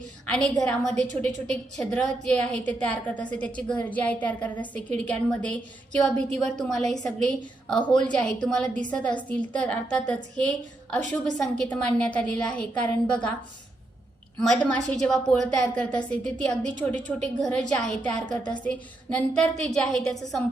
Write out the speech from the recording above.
आणि घरामध्ये छोटे छोटे छिद्र जे आहे ते तयार करत असते, त्याचे घर जे आहे तयार करत असते. खिडक्यांमध्ये किंवा भीतीवर तुम्हाला हे सगळे होल जे आहे तुम्हाला दिसत असतील तर अर्थातच हे अशुभ संकेत मानण्यात आलेलं आहे. कारण बघा, मधमाशी जेव्हा पोळं तयार करत असते तर ती अगदी छोटे छोटे घरं जे आहे तयार करत असते. नंतर ते जे आहे त्याचं.